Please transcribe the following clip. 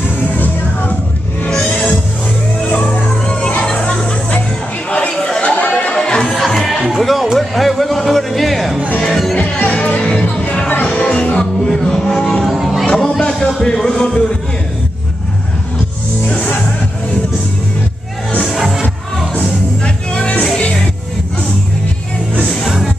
We're gonna do it again. Come on back up here. We're gonna do it again.